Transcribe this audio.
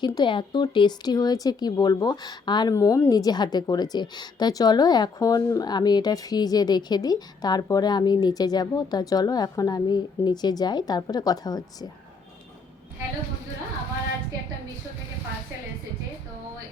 কিন্তু এত টেস্টি হয়েছে কি বলবো, আর মোম নিজে হাতে করেছে। তা চলো এখন আমি এটা ফ্রিজে রেখে দিই, তারপরে আমি নিচে যাব। তা চলো এখন আমি নিচে যাই, তারপরে কথা হচ্ছে। হ্যালো বন্ধুরা, আমার আজকে একটা মিশো থেকে পার্সেল এসেছে। তো।